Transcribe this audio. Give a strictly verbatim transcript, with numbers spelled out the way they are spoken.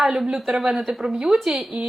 Я люблю теревенити про б'юті і.